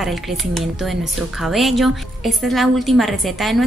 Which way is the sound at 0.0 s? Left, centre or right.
Centre.